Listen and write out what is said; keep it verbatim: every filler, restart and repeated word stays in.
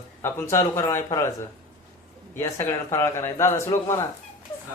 आपण चालू करा नाही फराळाचं. या सगळ्यांना फराळ करायचं. दादा, श्लोक म्हणा.